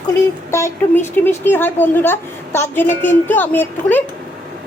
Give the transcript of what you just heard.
ব্রকলিটা একটু মিষ্টি মিষ্টি হয় বন্ধুরা, তার জন্য কিন্তু আমি একটুখানি।